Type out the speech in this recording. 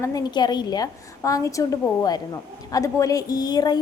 എനിക്കറിയില്ല, വാങ്ങിച്ചുകൊണ്ട് പോകുമായിരുന്നു. അതുപോലെ ഈറയും.